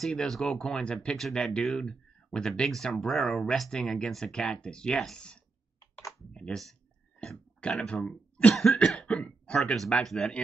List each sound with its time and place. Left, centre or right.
0.1 s speech: centre
6.3 s speech: centre
7.8 s speech: centre
8.7 s cough: centre
9.8 s speech: centre